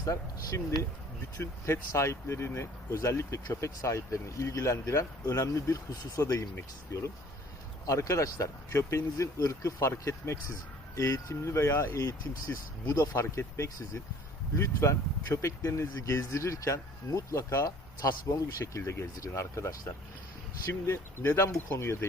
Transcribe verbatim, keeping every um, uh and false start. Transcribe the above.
Şimdi bütün pet sahiplerini, özellikle köpek sahiplerini ilgilendiren önemli bir hususa değinmek istiyorum. Arkadaşlar, köpeğinizin ırkı fark etmeksizin, eğitimli veya eğitimsiz, bu da fark etmeksizin lütfen köpeklerinizi gezdirirken mutlaka tasmalı bir şekilde gezdirin arkadaşlar. Şimdi neden bu konuya